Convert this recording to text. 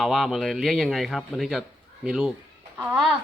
ว่ามาเลยเลี้ยงยังไงครับ มันถึงจะมีลูก อ๋อ